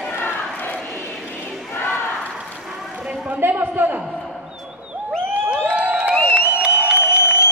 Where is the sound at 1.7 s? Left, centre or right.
Left.